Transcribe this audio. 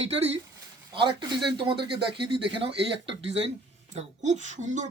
এইটারই আর একটা ডিজাইন তোমাদেরকে দেখিয়ে দিই, দেখে নাও। এই একটা ডিজাইন দেখো, খুব সুন্দর।